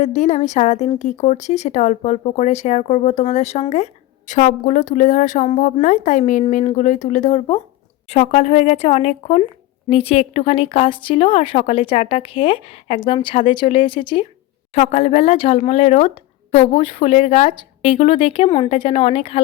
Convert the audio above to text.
দিন আমি সারাদিন কি করছি সেটা অল্প অল্প করে শেয়ার করব তোমাদের সঙ্গে। সবগুলো তুলে ধরা সম্ভব নয়, তাই মেনগুলোই তুলে ধরবো। সকাল হয়ে গেছে অনেকক্ষণ, নিচে একটুখানি কাজ ছিল আর সকালে চাটা খেয়ে একদম ছাদে চলে এসেছি। সকালবেলা ঝলমলে রোদ, সবুজ ফুলের গাছ, এগুলো দেখে মনটা যেন অনেক হালকা।